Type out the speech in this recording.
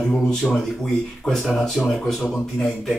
Rivoluzione di cui questa nazione e questo continente.